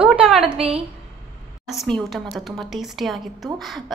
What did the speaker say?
ಊಟ ಮಾಡಿದ್ವಿ. ಅಸ್ಮಿ ಊಟ ಮಾತ್ರ ತುಂಬ ಟೇಸ್ಟಿ ಆಗಿತ್ತು.